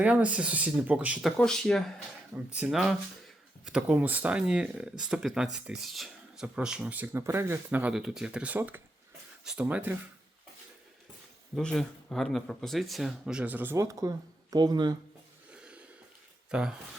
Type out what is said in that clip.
Наявності сусідні поки що також є. Ціна в такому стані 115 тисяч. Запрошуємо всіх на перегляд. Нагадую, тут є 3 сотки, 100 метрів. Дуже гарна пропозиція, вже з розводкою повною. Та.